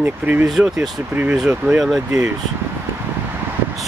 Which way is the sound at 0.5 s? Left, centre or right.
Centre.